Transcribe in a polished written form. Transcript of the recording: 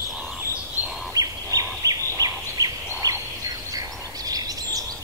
(no speech)